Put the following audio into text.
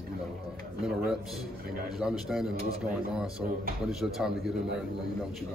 Mental reps, just understanding what's going on. So when it's your time to get in there, you know what you're doing.